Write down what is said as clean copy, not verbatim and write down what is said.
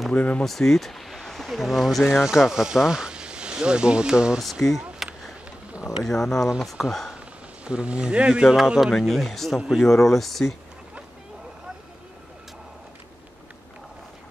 Budeme moci jít. Tam nahoře je nějaká chata, nebo hotel horský, ale žádná lanovka pro mě viditelná tam není, jestli tam chodí horolezci.